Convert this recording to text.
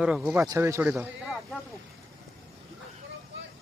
खूब अच्छा भी छोड़ी दो।